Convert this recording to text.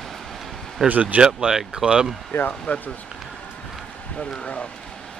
There's a jet lag club. Yeah, that's another.